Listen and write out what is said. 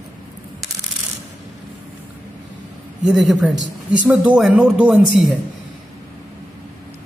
ये देखिए फ्रेंड्स, इसमें 2 N और 2 NC है।